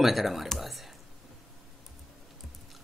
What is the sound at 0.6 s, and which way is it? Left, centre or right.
Whispering, centre.